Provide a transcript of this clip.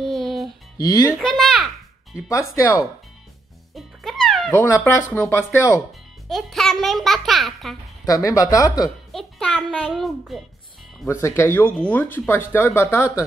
E? Picolé. E pastel. E picolé. Vamos na praça comer um pastel? E também batata. Também batata? E também iogurte. Você quer iogurte, pastel e batata?